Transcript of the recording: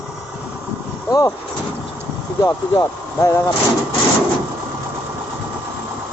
โอ้ สุดยอด สุดยอด ได้แล้วครับ